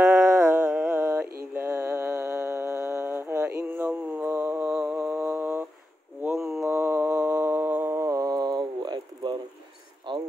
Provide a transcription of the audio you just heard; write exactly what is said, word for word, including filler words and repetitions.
إله إلا الله والله أكبر.